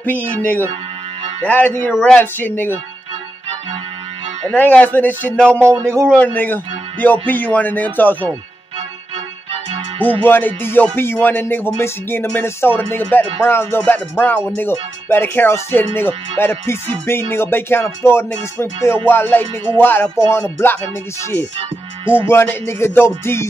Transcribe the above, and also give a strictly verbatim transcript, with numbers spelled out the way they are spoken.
P, nigga. The hottest nigga in rap shit, nigga. And I ain't gotta spend this shit no more, nigga. Who run it, nigga? D O P, you run it, nigga. Talk to him. Who run it? D O P, you run it, nigga, from Michigan to Minnesota, nigga. Back to Brownsville, back to Brownwood, nigga. Back to Carol City, nigga. Back to P C B, nigga. Bay County, Florida, nigga. Springfield, White Lake, nigga. White four hundred block, nigga, shit. Who run it, nigga? Dope D.